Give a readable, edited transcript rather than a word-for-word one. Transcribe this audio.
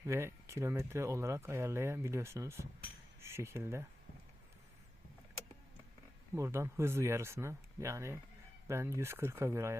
Ve kilometre olarak ayarlayabiliyorsunuz. Şu şekilde. Buradan hız uyarısını, yani ben 140'a göre ayarladım.